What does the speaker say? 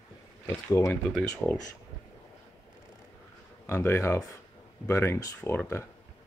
that go into these holes, and they have bearings for the